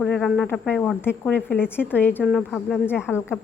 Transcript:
রান্নাটা প্রায় অর্ধেক করে ফেলেছি। তো এই জন্য ভাবলাম যে হালকা।